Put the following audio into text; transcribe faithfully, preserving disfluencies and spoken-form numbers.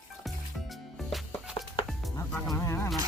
นะตักนะแม่นะนะ